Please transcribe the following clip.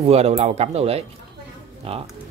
Vừa đầu nào cắm đầu đấy. Đó.